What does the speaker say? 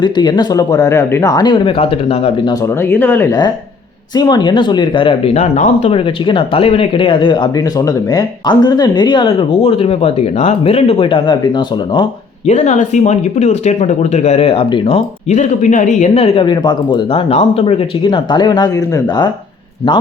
குறித்து என்ன சொல்ல போறாரு அப்படின்னு அனைவருமே காத்துட்டு இருந்தாங்க அப்படின்னு தான் சொல்லணும். இந்த வேளையில சீமான் என்ன சொல்லியிருக்காரு அப்படின்னா, நாம் தமிழ் கட்சிக்கு நான் தலைவனே கிடையாது அப்படின்னு சொன்னதுமே அங்கிருந்த நெறியாளர்கள் ஒவ்வொருத்தருமே பார்த்தீங்கன்னா மிரண்டு போயிட்டாங்க அப்படின்னு தான் சொல்லணும். எதனால சீமான் இப்படி ஒரு ஸ்டேட்மெண்ட்டை கொடுத்திருக்காரு அப்படின்னும் இதற்கு பின்னாடி என்ன இருக்கு அப்படின்னு பார்க்கும்போது தான், நாம் தமிழ் கட்சிக்கு நான் தலைவனாக இருந்திருந்தா நாம்